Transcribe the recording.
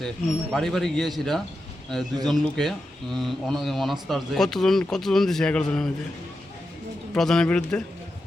বাড়ি বাড়ি গিয়ে সেটা দুজন লোকে অনাস্থার যে কতজন দিছে 11 জনের মধ্যে প্রধানের বিরুদ্ধে?